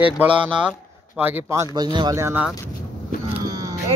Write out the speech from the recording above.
एक बड़ा अनार, बाकी 5 बजने वाले अनार।